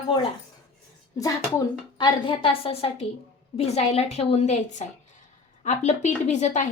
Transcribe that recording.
गोळा झाकून अर्ध्या तासासाठी भिजायला ठेवून द्यायचा आहे. आपलं पीठ भिजत आहे.